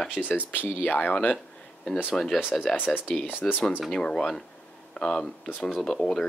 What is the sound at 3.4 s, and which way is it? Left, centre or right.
Speech, centre.